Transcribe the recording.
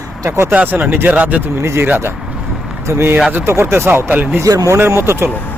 একটা কথা আছে না, নিজের রাজ্যে তুমি নিজেই রাজা। তুমি রাজত্ব করতে চাও তাহলে নিজের মনের মতো চলো।